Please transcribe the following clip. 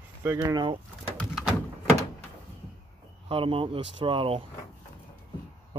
Figuring out how to mount this throttle.